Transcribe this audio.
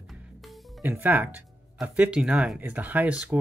In fact, a 59 is the highest score.